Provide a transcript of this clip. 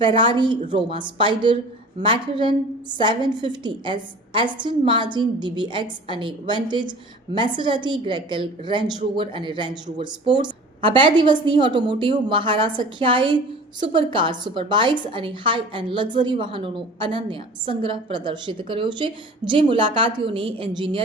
Ferrari Roma Spider, McLaren 750S, Aston Martin DBX અને vintage મેસેરાટી ગ્રેકલ range rover અને range rover sports. આ 2 દિવસની automotive મહારાસખ્યાએ સુપરકાર, સુપરબાઇક્સ અને high and luxury વાહનોનો અનન્ય સંગ્રહ પ્રદર્શિત કર્યો છે, જે મુલાકાતીઓને એન્જિનિયરિંગ.